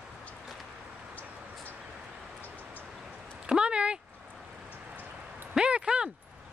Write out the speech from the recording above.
Come on, Mary. Mary, come.